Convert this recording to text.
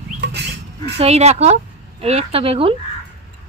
তো এই দেখো, এই একটা বেগুন।